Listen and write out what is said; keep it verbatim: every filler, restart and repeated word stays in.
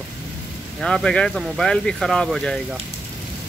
यहाँ पे गए तो मोबाइल भी ख़राब हो जाएगा।